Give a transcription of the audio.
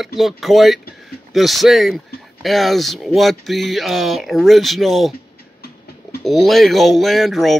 Look quite the same as what the original Lego Land Rover.